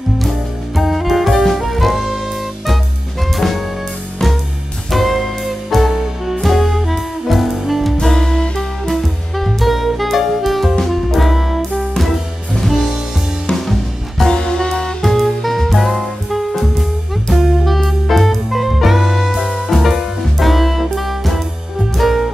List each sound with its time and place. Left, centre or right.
0.7 s music: centre
3.3 s jazz: centre
4.9 s music: centre
8.0 s music: centre
13.7 s music: centre
14.3 s music: centre
15.0 s music: centre